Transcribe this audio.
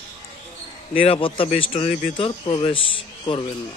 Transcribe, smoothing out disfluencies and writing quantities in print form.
নিরাপত্তা বেষ্টনীর ভিতর প্রবেশ করবেন না।